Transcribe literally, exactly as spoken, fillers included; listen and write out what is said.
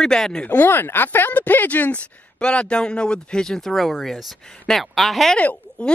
Bad news. One, I found the pigeons, but I don't know where the pigeon thrower is. Now, I had it